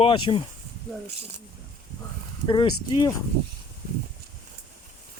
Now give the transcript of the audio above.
Бачимо хрестів.